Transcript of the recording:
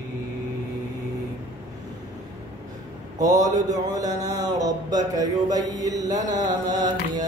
قالوا ادع لنا ربك يبين لنا ما هي.